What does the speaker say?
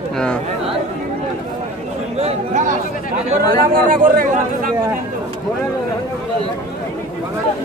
হ্যাঁ।